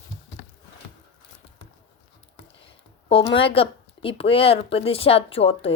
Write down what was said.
Омега ІПР 54.